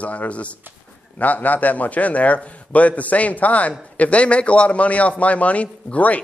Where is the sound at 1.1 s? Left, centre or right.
Left.